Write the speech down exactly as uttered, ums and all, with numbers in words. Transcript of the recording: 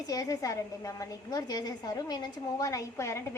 చేసేసారండి, మిమ్మల్ని ఇగ్నోర్ చేసేసారు, మీ నుంచి మూవ్ ఆన్ అయిపోయారు. అంటే.